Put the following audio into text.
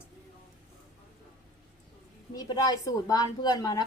นี่ไปได้สูตรบ้านเพื่อนมานะ